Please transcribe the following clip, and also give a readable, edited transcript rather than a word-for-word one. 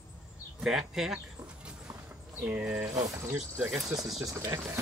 Backpack. And oh, here's, I guess this is just the backpack.